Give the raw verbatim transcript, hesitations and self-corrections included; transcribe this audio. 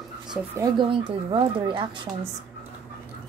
So if we are going to draw the reactions.